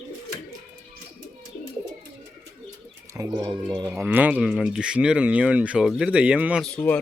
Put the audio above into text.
Allah Allah, anlamadım ben, düşünüyorum niye ölmüş olabilir de yem var, su var.